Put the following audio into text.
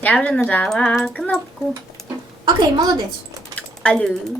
Я вже нажала кнопку. Окей, молодець. Алло.